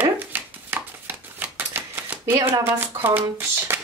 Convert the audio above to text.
Wer oder was kommt?